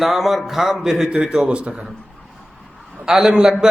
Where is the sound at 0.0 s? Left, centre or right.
Centre; by 1.8 s right.